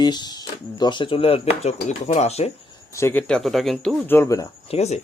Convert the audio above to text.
20, 10-এ চলে আসবে, যদি কখনো আসে সেক্ষেত্রে এতটা কিন্তু জ্বলবে না, ঠিক আছে।